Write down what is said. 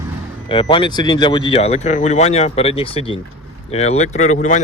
Пам'ять сидінь для водія, електрорегулювання передніх сидінь, електрорегулювання.